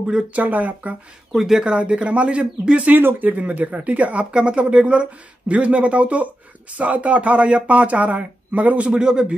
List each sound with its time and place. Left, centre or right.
0.3 s speech: right
1.3 s speech: centre
1.7 s speech: right
3.0 s speech: right
3.3 s speech: right
4.3 s speech: right
8.9 s speech: right